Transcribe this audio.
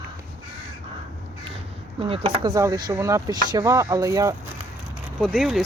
Мені то сказали, що вона пищева, але я подивлюсь.